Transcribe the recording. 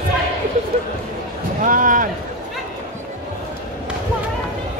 One.